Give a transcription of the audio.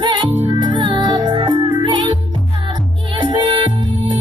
Rengkak rengkak.